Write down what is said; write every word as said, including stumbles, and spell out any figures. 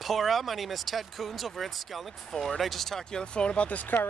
Pora, my name is Ted Coons over at Skalnek Ford. I just talked to you on the phone about this car.